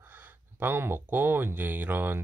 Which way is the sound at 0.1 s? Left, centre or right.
Right.